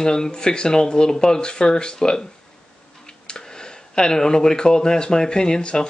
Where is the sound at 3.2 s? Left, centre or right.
Left.